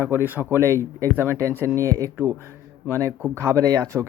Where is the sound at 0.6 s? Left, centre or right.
Right.